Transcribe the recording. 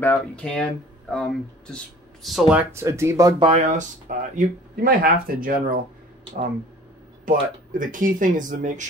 About, you can just select a debug BIOS. You might have to in general, but the key thing is to make sure.